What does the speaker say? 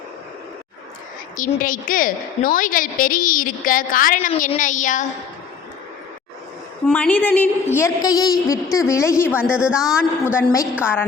இன்றைக்கு நோய்கள் பெருகி இருக்க காரணம் என்ன ஐயா? மனிதனின் இயற்கையை விட்டு விலகி வந்ததுதான் முதன்மைக் காரணம்.